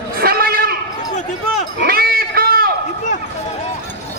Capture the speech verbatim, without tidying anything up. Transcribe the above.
సమయం మీకు.